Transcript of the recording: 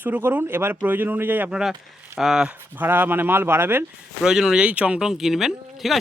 শুরু করুন। এবার প্রয়োজন অনুযায়ী আপনারা ভাড়া মানে মাল বাড়াবেন, প্রয়োজন অনুযায়ী চংটং কিনবেন, ঠিক আছে।